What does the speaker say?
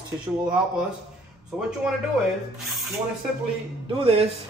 Tissue will help us. So what you want to do is, you want to simply do this.